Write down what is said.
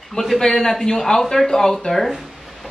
Multiply na natin yung outer to outer.